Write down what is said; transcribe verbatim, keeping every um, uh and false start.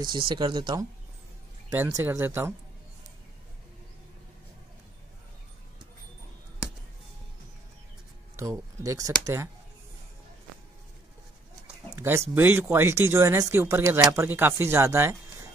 इस चीज़ से कर देता हूँ, पेन से कर देता हूँ। तो देख सकते हैं guys, build quality जो है ना इसके ऊपर के रैपर के काफ़ी ज़्यादा है।